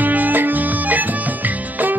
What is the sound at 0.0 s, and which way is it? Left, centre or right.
Music, right.